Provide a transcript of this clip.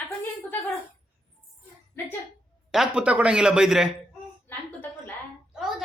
ಅಪ್ಪ, ನೀನ್ ಪುತ್ತ ಕೊಡು ನಚ್ಚು. ಯಾಕೆ ಪುತ್ತ ಕೊಡಂಗಿಲ್ಲ ಬೈದ್ರೆ? ನಾನ್ ಪುತ್ತ ಕೊಡ್ಲಾ?